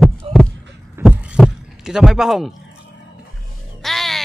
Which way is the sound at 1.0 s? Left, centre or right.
Centre.